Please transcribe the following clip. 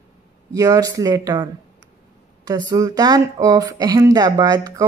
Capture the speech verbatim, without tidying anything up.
Years later, the Sultan of Ahmedabad.